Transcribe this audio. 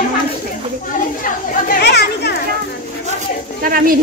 আমি।